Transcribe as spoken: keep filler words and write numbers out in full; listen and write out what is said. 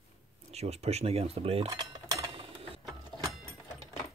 She was pushing against the blade.